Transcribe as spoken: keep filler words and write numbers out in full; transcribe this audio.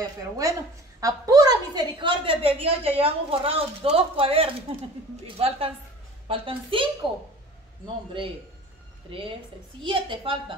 Pero bueno, a pura misericordia de Dios ya llevamos borrados dos cuadernos. Y faltan, faltan cinco. No, hombre, tres, seis, siete faltan.